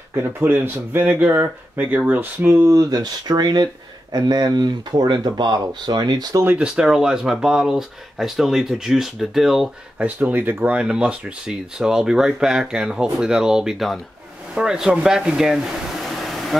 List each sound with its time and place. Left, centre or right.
0.1 s speech: right
2.7 s speech: right
6.6 s speech: centre
9.9 s speech: right
10.7 s speech: centre